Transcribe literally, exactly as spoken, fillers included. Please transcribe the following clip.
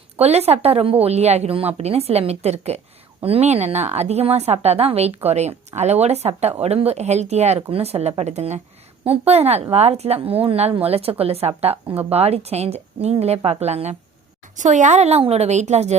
கொள்ளு சாப்பிட்டா ரொம்ப ஒல்லியாகிடும் அப்படின்னு சில மித்து இருக்குது. உண்மை என்னென்னா, அதிகமாக சாப்பிட்டா தான் வெயிட் குறையும். அளவோடு சாப்பிட்டா உடம்பு ஹெல்த்தியாக இருக்கும்னு சொல்லப்படுதுங்க. முப்பது நாள் வாரத்தில் மூணு நாள் முளைச்ச கொள்ளு சாப்பிட்டா உங்கள் பாடி சேஞ்ச் நீங்களே பார்க்கலாங்க. ஸோ யாரெல்லாம் உங்களோட வெயிட் லாஸ்.